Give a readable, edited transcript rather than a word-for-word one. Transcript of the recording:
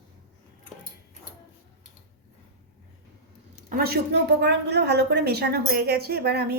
আমার শুকনো উপকরণগুলো ভালো করে মেশানো হয়ে গেছে। এবার আমি